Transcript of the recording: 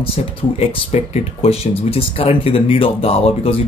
Concept through expected questions, which is currently the need of the hour, because you